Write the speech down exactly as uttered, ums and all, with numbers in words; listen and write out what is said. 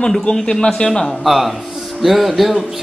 Mendukung tim nasional. Ah, dia dia.